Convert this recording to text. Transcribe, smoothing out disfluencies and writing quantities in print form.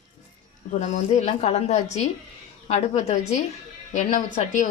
இப்போ நம்ம வந்து எல்லாம் கலந்தாச்சு. அடுப்பத்தை வச்சு எண்ணெய் சட்டியை.